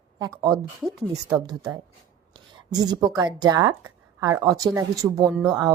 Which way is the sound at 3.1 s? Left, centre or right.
Centre.